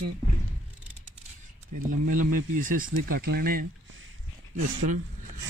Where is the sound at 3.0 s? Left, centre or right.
Right.